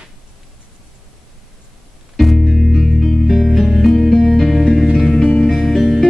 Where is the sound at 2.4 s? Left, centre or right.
Centre.